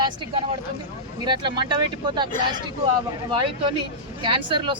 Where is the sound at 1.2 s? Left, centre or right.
Centre.